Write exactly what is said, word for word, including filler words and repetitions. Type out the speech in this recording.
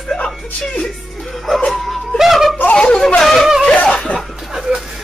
Out the cheese. Oh my god!